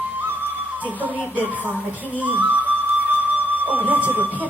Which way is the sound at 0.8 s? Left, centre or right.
Left.